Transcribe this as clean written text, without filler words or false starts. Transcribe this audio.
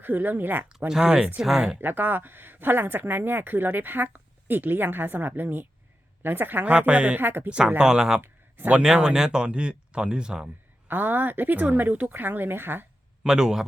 คือเรื่องนี้แหละวัน ใช่ พีซใช่ไหม ใช่ แล้วก็พอหลังจากนั้นเนี่ยคือเราได้พากย์อีกหรือยังคะสำหรับเรื่องนี้ หลังจากครั้งแรกที่เราไปพากย์กับพี่จู สาม นแล้ว ตอนแล้วครับ สาม วันเนี้ย ตอน วันเนี้ยตอนที่สาม อ๋อแล้วพี่จูนมาดูทุกครั้งเลยไหมคะ มาดูครับ